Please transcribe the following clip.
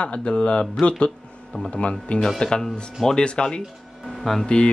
Adalah Bluetooth. Teman-teman tinggal tekan mode sekali, nanti